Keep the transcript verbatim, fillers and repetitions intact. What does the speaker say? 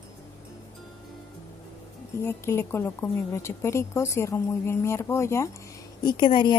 Y aquí le coloco mi broche perico, cierro muy bien mi argolla y quedaría.